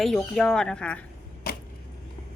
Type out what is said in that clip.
ยกยอดนะคะ